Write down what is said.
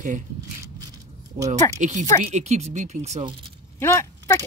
Okay. Well, Frick, it keeps beeping, so. You know what? Frick it.